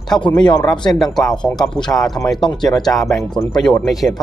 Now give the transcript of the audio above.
ถ้าคุณไม่ยอมรับเส้นดังกล่าวของกัมพูชาทำไมต้องเจรจาแบ่งผลประโยชน์ในเขต